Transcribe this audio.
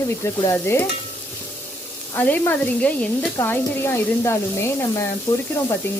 விட்டுறக்கூடாது. அதே மாதிரிங்க எந்த காய்கறியாக இருந்தாலுமே நம்ம பொரிக்கிறோம் பார்த்தீங்களா.